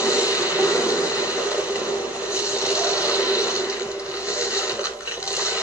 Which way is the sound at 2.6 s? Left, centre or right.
Centre.